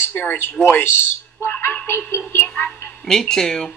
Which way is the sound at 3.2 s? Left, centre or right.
Centre.